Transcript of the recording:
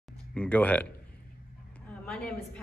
Go ahead. My name is